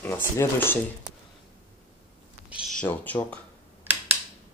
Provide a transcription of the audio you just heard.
На следующий. Щелчок.